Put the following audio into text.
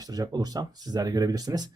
Yaklaştıracak olursam sizler de görebilirsiniz.